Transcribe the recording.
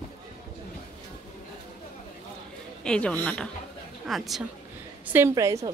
এই যে ওড়নাটা। আচ্ছা, সেম প্রাইস হবে।